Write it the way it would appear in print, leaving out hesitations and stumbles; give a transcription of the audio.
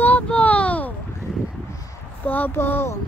Bubble. Bubble.